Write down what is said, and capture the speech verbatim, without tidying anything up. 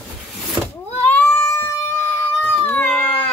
Wow!